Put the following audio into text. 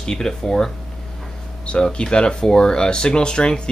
Keep it at 4. So keep that at 4. Signal strength,